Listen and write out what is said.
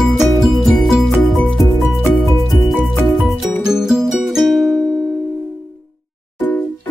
(no speech)